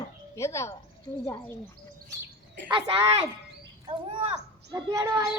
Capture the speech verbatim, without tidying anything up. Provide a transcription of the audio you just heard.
ભેજાવા. મજા આવી. આ સાહેબ, હું ગધેડો આવ્યો.